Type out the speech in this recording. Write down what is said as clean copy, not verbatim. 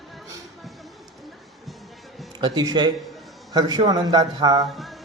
अतिशय हर्षो आनंदात हा.